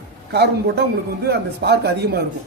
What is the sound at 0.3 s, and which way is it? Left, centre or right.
A man's voice, right.